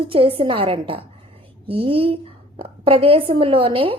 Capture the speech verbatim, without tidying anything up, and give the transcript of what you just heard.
చేసినారంట. ఈ ప్రదేశంలోనే.